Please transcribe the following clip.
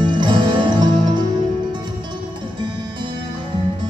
(no speech)